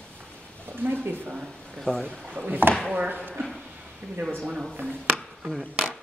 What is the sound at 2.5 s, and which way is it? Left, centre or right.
Speech, right.